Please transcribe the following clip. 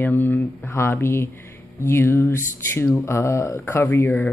Hobby use to cover your